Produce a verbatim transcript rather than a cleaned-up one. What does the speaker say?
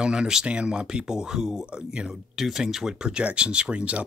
Don't understand why people who, you know, do things with projection screens up.